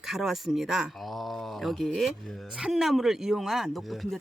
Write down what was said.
갈아왔습니다. 아, 여기 예. 산나물을 이용한 녹두 예.